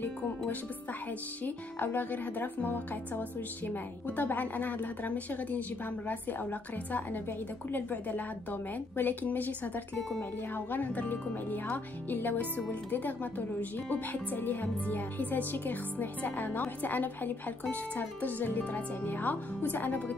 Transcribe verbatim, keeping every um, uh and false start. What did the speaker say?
لكم واش بصح هادشي اولا غير هضره في مواقع التواصل الاجتماعي. وطبعا أنا هاد الهضرة ماشي غادي نجيبها من راسي اولا قريتها، أنا بعيدة كل البعد على هاد ال domaine، ولكن ما جيت هضرت لكم عليها وغنهضر لكم عليها الا وسولت des dermatologistes وبحثت عليها مزيان، حيت هادشي كيخصني حتى أنا، وحتى أنا بحالي بحالكم شفت هاد الضجة اللي طرات عليها، وحتى أنا بغيت.